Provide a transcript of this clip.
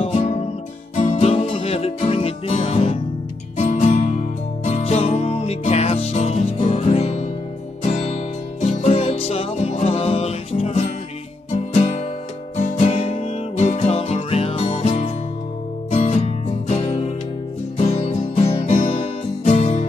Don't let it bring you down. It's only castles burning. Just find someone who's turning. You will come around.